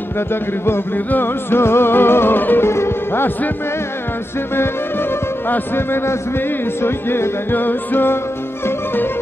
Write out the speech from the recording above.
να τα ακριβοπληρώσω. Άσε με, άσε με, άσε με να σβήσω και να λιώσω.